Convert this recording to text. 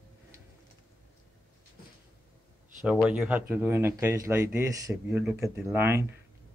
So what you have to do in a case like this, if you look at the line,